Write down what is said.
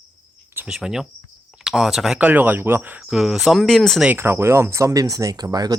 잠시만요. 아, 제가 헷갈려가지고요. 그 썬빔 스네이크라고요. 썬빔 스네이크 말.